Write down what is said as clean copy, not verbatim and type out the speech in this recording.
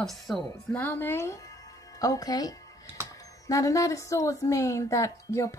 Of Swords. Now, man, okay. Now, the Knight of Swords mean that your